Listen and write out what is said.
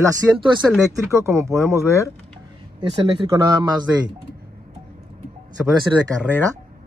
El asiento es eléctrico, como podemos ver. Es eléctrico nada más de, se puede decir, de carrera.